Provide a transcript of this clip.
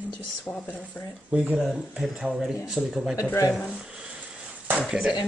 And just swab it over it. Will you get a paper towel ready so we can wipe up A dry the one. Okay. Is it?